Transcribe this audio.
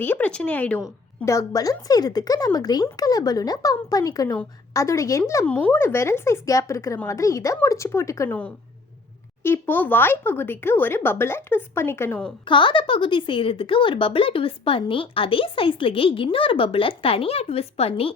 பிரச்சனை ஆயிடும். Talk balloon செய்யறதுக்கு நம்ம கிரீன் கலர் பலூனை பம்ப் பண்ணிக்கணும். அதோட எண்ட்ல 3 விரல் சைஸ் கேப் இருக்கிற மாதிரி இதை முடிச்சு போட்டுக்கணும். இப்போ வாய் பகுதிக்கு ஒரு பபிளை ட்விஸ்ட் பண்ணிக்கணும். காத பகுதி செய்யறதுக்கு ஒரு பபிளை ட்விஸ்ட் பண்ணி அதே சைஸ்லயே இன்னொரு பபிளை தனியா ட்விஸ்ட் பண்ணி.